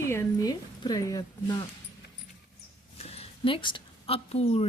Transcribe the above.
ಪ್ರಯತ್ನ. ನೆಕ್ಸ್ಟ್ ಅಪೂರ್ಣ.